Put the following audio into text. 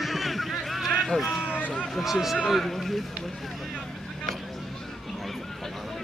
Oh, so this is one here.